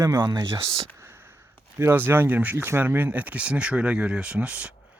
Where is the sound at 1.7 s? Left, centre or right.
Right.